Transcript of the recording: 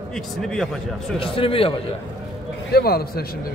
İkisini bir yapacak. Söyle. İkisini bir yapacak. Değil mi oğlum sen şimdi?